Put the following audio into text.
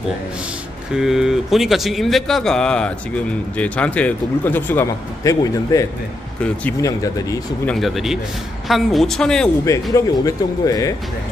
네. 그 보니까 지금 임대가가 지금 이제 저한테 또 물건 접수가 막 되고 있는데 네. 그 기분양자들이 수분양자들이 네. 한 5천에 500, 1억에 500 정도에 네.